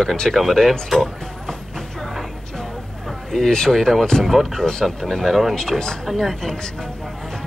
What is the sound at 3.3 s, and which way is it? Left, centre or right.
Speech, centre.